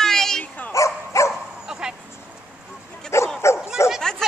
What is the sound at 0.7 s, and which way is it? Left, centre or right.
Dog, left.